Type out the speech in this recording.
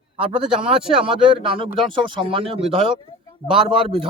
আপনাদের জানা আছে, আমাদের নানুর বিধানসভা সম্মানীয় বিধায়ক বারবার বিধান।